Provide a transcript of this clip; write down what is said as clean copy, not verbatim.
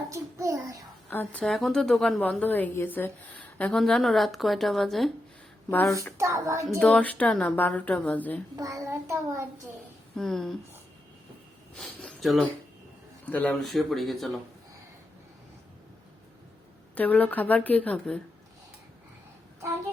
আচ্ছা, এখন তো দোকান বন্ধ হয়ে গিয়েছে। এখন জানো রাত কয়টা বাজে? 12টা, 10টা না, 12টা বাজে। 12টা বাজে। হুম। চলো তাহলে আমরা শুয়ে পড়ি গে, চলো। তাই বলো, খাবার কে খাবে? তাহলে।